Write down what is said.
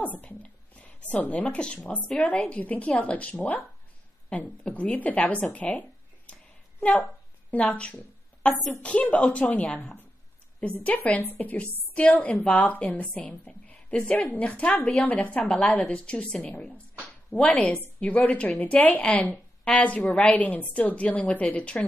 Opinion. So Lema k'Shmuel svirale, do you think he held like Shmuel and agreed that that was okay? No, not true. Asukim ba'oto inyan havu. There's a difference if you're still involved in the same thing. There's difference, nichtav b'yom v'nichtav b'layla, there's two scenarios. One is you wrote it during the day, and as you were writing and still dealing with it, it turned